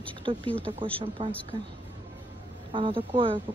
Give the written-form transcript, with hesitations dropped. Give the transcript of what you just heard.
Кто пил такое шампанское? Оно такое,